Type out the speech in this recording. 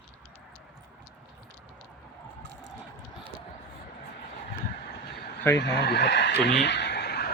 ใครหาอยู่ครับตัวนี้